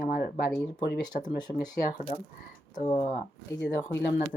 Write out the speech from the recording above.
আমার বাড়ির পরিবেশটা তোমার সঙ্গে শেয়ার করলাম। তো এই যে দেখো, হইলাম না।